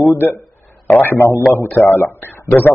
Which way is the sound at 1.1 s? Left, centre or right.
Left.